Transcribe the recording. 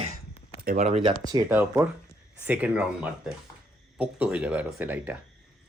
এবার আমি যাচ্ছি এটার ওপর সেকেন্ড রাউন্ড মারতে, পোক্ত হয়ে যাবে আরও সেলাইটা।